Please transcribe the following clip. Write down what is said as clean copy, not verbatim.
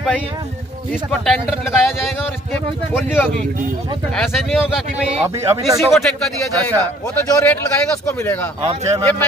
भाई इसको टेंडर लगाया जाएगा और इसकी बोली होगी, ऐसे नहीं होगा कि भाई इसी को ठेका दिया जाएगा। वो तो जो रेट लगाएगा उसको मिलेगा। आप चेयरमैन।